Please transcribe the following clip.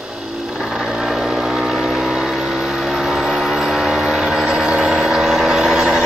(no speech)